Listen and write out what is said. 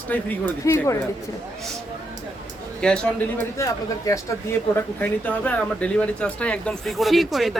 Free করে দিচ্ছি। Free করে দিচ্ছে। ক্যাশ অন ডেলিভারিতে আপনাদের ক্যাশটা দিয়ে প্রোডাক্ট উঠাই নিতে হবে, আর আমরা ডেলিভারি চার্জটাই একদম ফ্রি করে দিচ্ছি।